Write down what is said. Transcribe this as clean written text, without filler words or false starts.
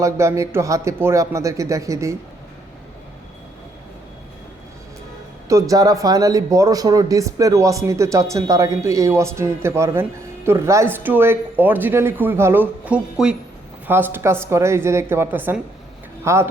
লাগবে, আমি একটু হাতে পরে আপনাদেরকে দেখিয়ে দিই। তো যারা ফাইনালি বড় সড়ো ডিসপ্লের ওয়াচ নিতে চাচ্ছেন, তারা কিন্তু এই ওয়াচটি নিতে পারবেন। তো রাইজ টু ওয়েক অরিজিনালি খুবই ভালো, খুব কুইক ফাস্ট কাজ করে। এই যে দেখতে পারতেছেন, হাত।